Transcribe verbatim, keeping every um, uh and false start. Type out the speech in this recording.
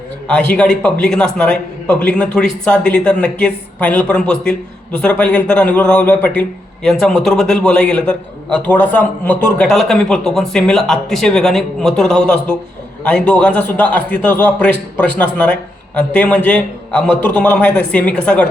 अ, ही गाडी पब्लिक नसणार आहे. पब्लिकनं थोडी साथ दिली तर नक्कीच फायनलपर्यंत पोहोचतील. दुसरं पाहिलं गेलं तर रणवीर राहुलभाई पाटील यांचा मथुरबद्दल बोलायला गेलं तर अ, थोडासा मथुर गटाला कमी पडतो, पण सेमीला अतिशय वेगाने मथुर धावत असतो आणि दोघांचा सुद्धा अस्तित्वाचा प्रश्न प्रश्न असणार आहे. आणि ते म्हणजे अ, मथुर तुम्हाला माहीत आहे सेमी कसा काढतो.